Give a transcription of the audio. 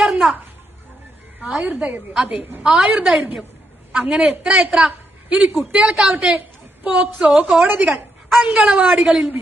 ഉയർന്ന ആയുർദൈർഘ്യം. അതെ, ആയുർദൈർഘ്യം. അങ്ങനെ എത്ര എത്ര. ഇനി കുട്ടികൾക്കാവട്ടെ പോക്സോ കോടതികൾ, അങ്കണവാടികളിൽ.